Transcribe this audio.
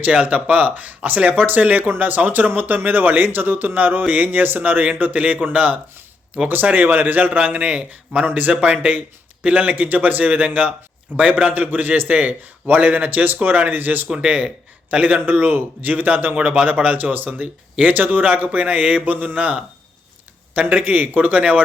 చేయాలి తప్ప అసలు ఎఫర్ట్సే లేకుండా సంవత్సరం మొత్తం మీద వాళ్ళు ఏం చదువుతున్నారో, ఏం చేస్తున్నారో ఏంటో తెలియకుండా ఒకసారి వాళ్ళ రిజల్ట్ రాగానే మనం డిసప్పాయింట్ అయ్యి పిల్లల్ని కించపరిచే విధంగా భయభ్రాంతులకు గురి చేస్తే వాళ్ళు ఏదైనా చేసుకోరానిది చేసుకుంటే తల్లిదండ్రులు జీవితాంతం కూడా బాధపడాల్సి వస్తుంది. ఏ చదువు రాకపోయినా, ఏ ఇబ్బంది ఉన్నా తండ్రికి కొడుకు అనేవాడు.